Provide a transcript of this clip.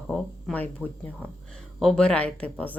Майбутнього. Обирайте позитив.